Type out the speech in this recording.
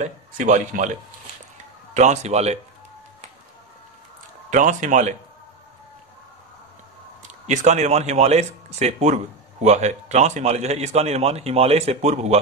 Shivalik Himalaya. Trans Himalaya, trans Himalaya इसका निर्माण हिमालय से पूर्व हुआ है। ट्रांस हिमालय जो है इसका निर्माण हिमालय से पूर्व हुआ।